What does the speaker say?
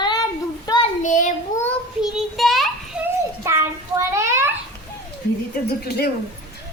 দুটো লেবু ফ্রিতে, তারপরে ফ্রিতে দুটো লেবু।